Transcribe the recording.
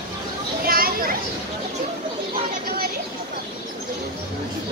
Реально?